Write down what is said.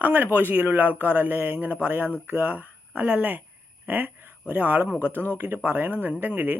അങ്ങനെ പോയി ശീലമുള്ള ആൾക്കാരല്ലേ ഇങ്ങനെ പറയാൻ നിൽക്കുക, അല്ലല്ലേ? ഒരാളെ മുഖത്ത് നോക്കിയിട്ട് പറയണമെന്നുണ്ടെങ്കിൽ.